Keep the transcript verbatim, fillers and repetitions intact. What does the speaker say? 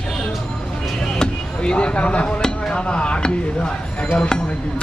ঈদের কারণে মনে হয়। না না, আগে এগারোশো অনেক দিন।